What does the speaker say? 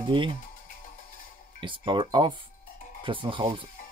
Is power off. Press and hold.